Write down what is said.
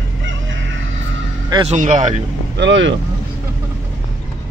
Es un gallo. ¿Te lo digo?